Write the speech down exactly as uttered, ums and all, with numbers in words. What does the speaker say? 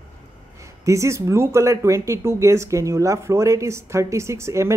This is blue color twenty-two gauge cannula. Flow rate is thirty-six milliliters.